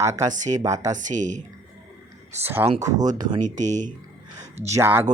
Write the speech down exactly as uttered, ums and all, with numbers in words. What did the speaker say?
আকাশে বাতাসে শঙ্খধ্বনিতে জাগ।